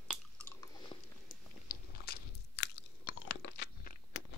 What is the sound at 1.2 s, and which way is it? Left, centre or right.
Biting, left.